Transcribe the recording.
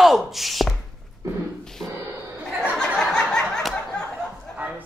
Ouch!